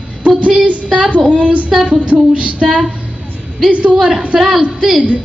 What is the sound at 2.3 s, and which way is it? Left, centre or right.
Speech, right.